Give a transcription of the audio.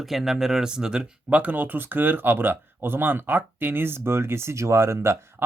Enlemleri arasındadır. Bakın 30-40 abura. O zaman Akdeniz bölgesi civarında.